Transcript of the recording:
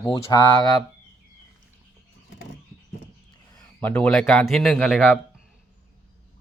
บูชาครับ มาดูรายการที่หนึ่งกันเลยครับ